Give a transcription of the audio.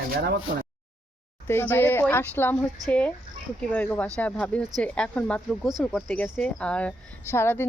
তো এই যে আসলাম হচ্ছে খুকি ভাই বাসায়, ভাবি হচ্ছে এখন মাত্র গোসল করতে গেছে, আর সারাদিন।